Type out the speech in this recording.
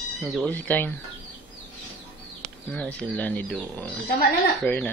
Dool si Kain. Na sila ni Dool. Tama na na. Pray na.